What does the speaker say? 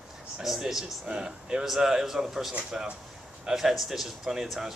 My stitches. It was on the personal foul. I've had stitches plenty of times.